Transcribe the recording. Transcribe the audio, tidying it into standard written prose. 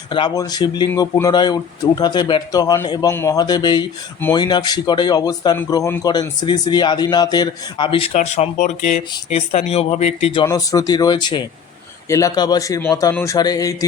রাবণ শিবলিঙ্গ পুনরায় উঠাতে ব্যর্থ হন এবং মহাদেব এই মৈনাক শিখরেই অবস্থান গ্রহণ করেন। শ্রী শ্রী আদিনাথের আবিষ্কার সম্পর্কে স্থানীয়ভাবে একটি জনশ্রুতি রয়েছে। এলাকাবাসীর মতানুসারে এই।